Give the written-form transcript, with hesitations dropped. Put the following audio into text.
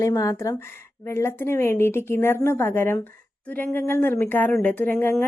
മാത്രം വെള്ളത്തിന് വേണ്ടിയിട്ട് കിണറിന് പകരം തുരങ്കങ്ങൾ നിർമ്മിക്കാറുണ്ട്. തുരങ്കങ്ങൾ.